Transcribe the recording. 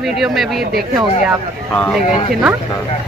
Video में भी देखे होंगे आप, हाँ, ले गए थे ना।